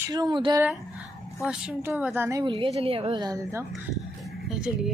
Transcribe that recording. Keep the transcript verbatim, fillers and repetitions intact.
Washroom उधर है, washroom तो मैं बताना ही भूल गया, चलिए अब बता देता हूँ। तो चलिए।